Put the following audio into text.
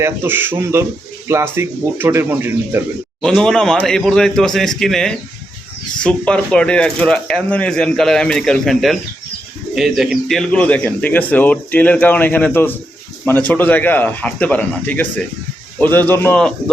এত সুন্দর ক্লাসিক বুট ঠোঁটের মন্ত্রী নিতে পারবেন। বন্ধুগণ আমার, এই পর্যায়ে দেখতে পাচ্ছেন স্ক্রিনে সুপার কোয়ালিটির একজোড়া Indonesian colour American fantail. এই দেখেন টেলগুলো দেখেন, ঠিক আছে। ও টেলের কারণে এখানে তো মানে ছোট জায়গা হাঁটতে পারে না, ঠিক আছে। ওদের জন্য।